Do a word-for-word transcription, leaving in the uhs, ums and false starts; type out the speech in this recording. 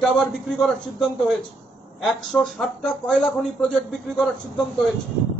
আবার বিক্রি করার সিদ্ধান্ত হয়েছে। একশো ষাটটা কয়লা খনি প্রজেক্ট বিক্রি করার সিদ্ধান্ত হয়েছে।